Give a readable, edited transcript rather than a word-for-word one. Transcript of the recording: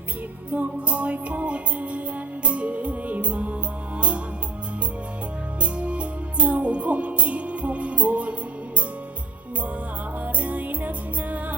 ผิดก็คอยเฝ้าเตือนเรื่อยมา เจ้าคงคิดคงบ่น ว่าอะไรนักหนา